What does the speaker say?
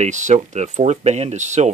The fourth band is silver.